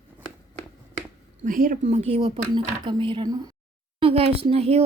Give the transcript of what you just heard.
Mahirap maghiwa pag nakakamera, no? Guys, nahiwa.